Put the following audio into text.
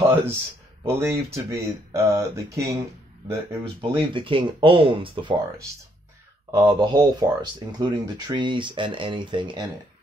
Was believed to be the king. It was believed the king owned the forest, the whole forest, including the trees and anything in it.